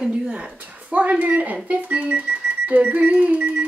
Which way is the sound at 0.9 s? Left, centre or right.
Right.